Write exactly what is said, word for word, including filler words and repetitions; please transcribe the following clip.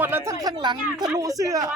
ดแล้วทั้งข้างหลังทะลุเสื้อ